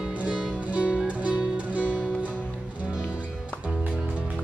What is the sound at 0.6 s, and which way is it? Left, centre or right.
Music, right.